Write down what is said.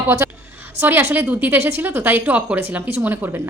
Sorry, আসলে দুধ দিতে এসেছিল তো, তাই একটু অফ করেছিলাম, কিছু মনে করবেন না।